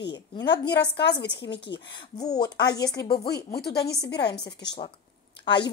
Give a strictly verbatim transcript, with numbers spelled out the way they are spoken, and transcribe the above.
Не надо мне рассказывать, хомяки. Вот, а если бы вы... Мы туда не собираемся в кишлак. А его